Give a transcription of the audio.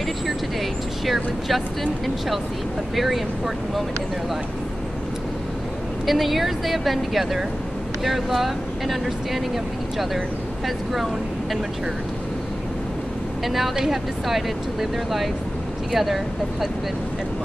Here today to share with Justin and Chelsea a very important moment in their lives. In the years they have been together, their love and understanding of each other has grown and matured. And now they have decided to live their lives together as husband and wife.